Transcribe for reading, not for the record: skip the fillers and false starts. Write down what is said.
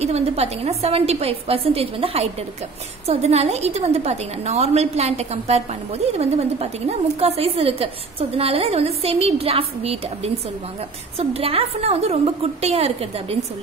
இது வந்து பார்த்தீங்கன்னா 75% வந்து ஹைட் இருக்கு. ஸோ அதனால இது வந்து பார்த்தீங்கன்னா நார்மல் பிளான்ட்டை கம்பேர் பண்ணும்போது இது வந்து பார்த்தீங்கன்னா முக்கா சைஸ் இருக்கு. ஸோ அதனால தான் இது வந்து செமி டிராஃப்ட் வீட் அப்படின்னு சொல்லுவாங்க. ஸோ டிராஃப்ட்னா வந்து ரொம்ப குட்டையா இருக்கிறது அப்படின்னு சொல்லி.